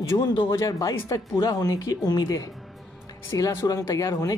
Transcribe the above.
जून 2022 तक पूरा होने की उम्मीदें हैं। सेला सुरंग तैयार होने।